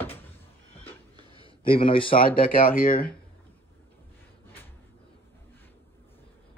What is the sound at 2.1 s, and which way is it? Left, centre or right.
Speech, left.